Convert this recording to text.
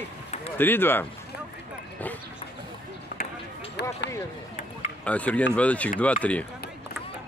3-2. 2-3. А Сергей податчик 2-3.